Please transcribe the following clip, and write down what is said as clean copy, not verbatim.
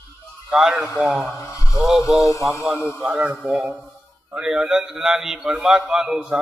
કારણ કોણ? ભવ ભવ પામવાનું કારણ કોણ? અને અનંત જ્ઞાની પરમાત્માનું.